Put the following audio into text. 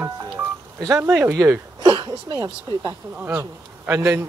Is that me or you? It's me, I've just put it back. I'm answering it. And then